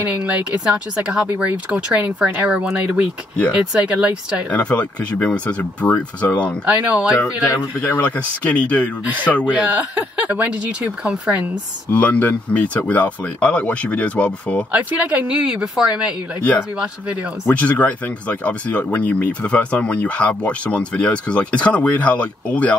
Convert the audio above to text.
Like, it's not just like a hobby where you have to go training for an hour one night a week. Yeah. It's like a lifestyle. And I feel like because you've been with such a brute for so long. I know, I feel like getting with like a skinny dude would be so weird. Yeah. When did you two become friends? London meet up with Alphalete. I like watch your videos well before. I feel like I knew you before I met you, like, because we watched the videos. Which is a great thing because like obviously like when you meet for the first time, when you have watched someone's videos, because like it's kind of weird how like all the